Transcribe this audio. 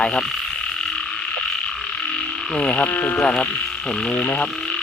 ครับ นี่ครับเพื่อนๆครับ เห็นงูไหมครับ